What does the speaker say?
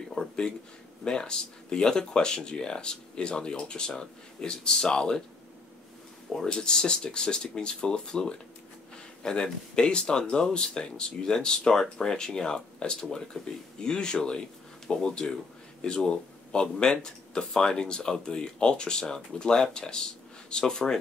Or big mass. The other questions you ask is on the ultrasound, is it solid or is it cystic? Cystic means full of fluid. And then based on those things, you then start branching out as to what it could be. Usually, what we'll do is we'll augment the findings of the ultrasound with lab tests. So for